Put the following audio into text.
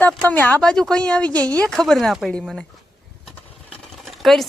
તમે આ બાજુ કઈ આવી ગયા એ ખબર ના પડી મને. કઈ.